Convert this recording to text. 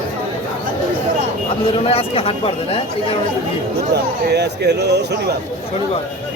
আপনাদের মনে হয় আজকে হাট বাড়বে না, এই কারণে একটু ভিড়। বুঝলাম, এই আজকে হলো শনিবার। শনিবার।